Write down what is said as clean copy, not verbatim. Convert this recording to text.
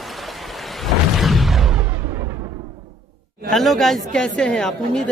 Hello guys, कैसे हैं आप? उम्मीद।